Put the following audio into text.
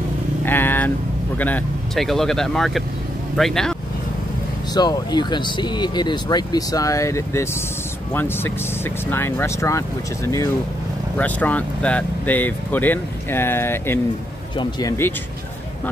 And we're gonna take a look at that market right now. So you can see it is right beside this 1669 restaurant, which is a new restaurant that they've put in Jomtien Beach.